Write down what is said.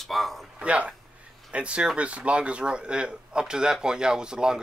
Spawn. Yeah. And Cerebus, longest up to that point, yeah, was the longest.